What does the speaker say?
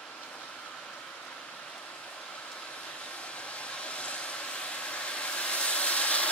(no speech)